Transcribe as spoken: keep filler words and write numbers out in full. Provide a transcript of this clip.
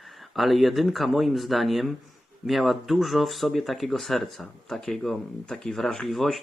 Ale jedynka moim zdaniem miała dużo w sobie takiego serca, takiego, takiej wrażliwości.